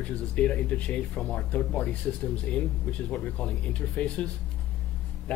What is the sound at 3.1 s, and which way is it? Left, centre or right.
Speech, centre.